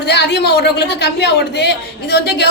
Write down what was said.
அதிகமாக ஓடுறவங்களுக்கு கம்மியாக ஓடுது. இது வந்து.